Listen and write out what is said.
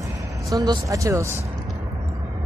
Son dos H2.